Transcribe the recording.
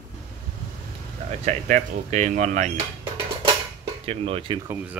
Đã chạy test ok ngon lành. Chiếc nồi chiên không dầu.